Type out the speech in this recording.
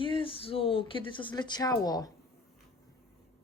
Jezu, kiedy to zleciało?